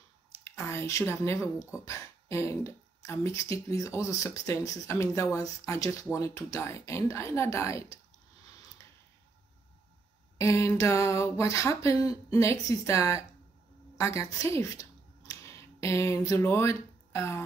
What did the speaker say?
I should have never woke up. And I mixed it with other substances. I mean, I just wanted to die. And I died. And what happened next is that I got saved. And the Lord